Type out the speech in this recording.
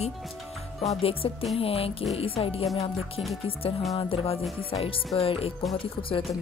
तो आप देख सकते हैं कि इस आइडिया में आप देखें कि किस तरह दरवाज़े की साइड्स पर एक बहुत ही खूबसूरत।